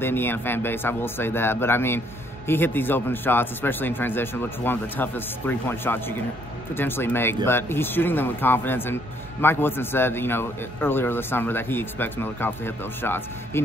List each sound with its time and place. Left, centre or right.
0.0 s a man's voice: centre